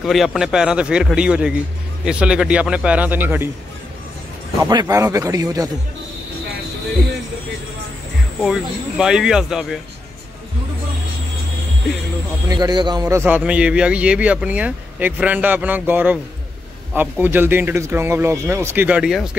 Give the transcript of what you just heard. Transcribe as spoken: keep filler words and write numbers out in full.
ਇੱਕ ਵਾਰੀ ਆਪਣੇ ਪੈਰਾਂ ਤੇ ਫੇਰ ਖੜੀ ਹੋ ਜਾਏਗੀ। ਇਸ ਲਈ ਗੱਡੀ ਆਪਣੇ ਪੈਰਾਂ ਤੇ ਨਹੀਂ ਖੜੀ। अपने पैरों पे खड़ी हो जा तू। ਉਹ ਵੀ ਬਾਈ ਵੀ ਹੱਸਦਾ ਪਿਆ। देख लो, अपनी गाड़ी का काम हो रहा है, साथ में ये भी आ गई, ये भी अपनी है। एक फ्रेंड है अपना गौरव, आपको जल्दी इंट्रोड्यूस कराऊंगा व्लॉग्स में, उसकी गाड़ी है उसके।